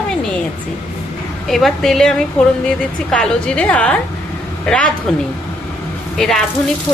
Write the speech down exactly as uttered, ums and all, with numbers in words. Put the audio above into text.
আমি নিয়েছি। এবার তেলে আমি ফোড়ন দিয়ে দিচ্ছি কালো জিরে আর রাঁধুনি। এই রাঁধুনি।